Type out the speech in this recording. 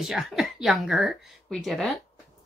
younger, we did it.